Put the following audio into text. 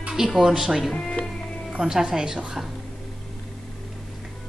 Y con shoyu, con salsa de soja.